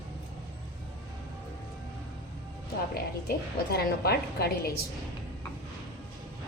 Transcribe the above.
તો આપણે આ રીતે વધારાનો પાર્ટ કાઢી લઈશું.